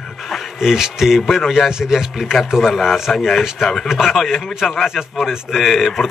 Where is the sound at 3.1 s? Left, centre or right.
Centre.